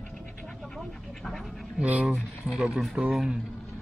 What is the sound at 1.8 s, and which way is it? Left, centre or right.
Speech, right.